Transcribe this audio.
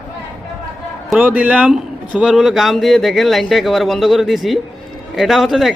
দিলাম সুপারগুলো গাম দিয়ে, দেখেন লাইনটা একেবারে বন্ধ করে দিছি। এটা হচ্ছে যে।